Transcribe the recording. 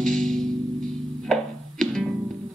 (no speech)